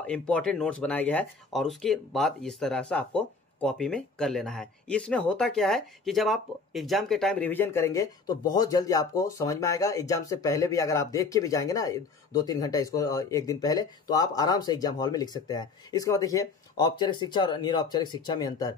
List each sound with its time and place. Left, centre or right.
0.0 s speech: centre